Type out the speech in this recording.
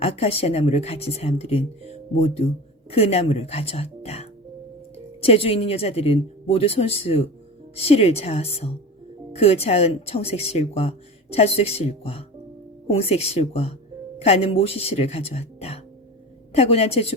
아카시아 나무를 가진 사람들은 모두 그 나무를 가져왔다. 재주 있는 여자들은 모두 손수 실을 자아서 그 자은 청색 실과 자주색 실과 홍색 실과 가는 모시실을 가져왔다. 타고난 재주.